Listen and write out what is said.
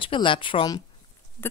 We left from.